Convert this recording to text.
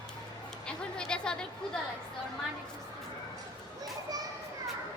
এখন হইতেছে ওদের ক্ষুধা লাগছে, ওর মানে খুঁজতেছে।